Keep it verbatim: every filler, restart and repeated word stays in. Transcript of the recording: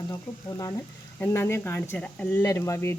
നോക്ക് പോകുന്നതാണ് എന്നാന്ന് ഞാൻ കാണിച്ചു തരാം. എല്ലാവരും വാ വീഡിയോ.